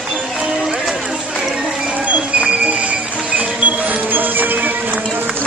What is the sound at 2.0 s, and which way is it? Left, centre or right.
Music, right.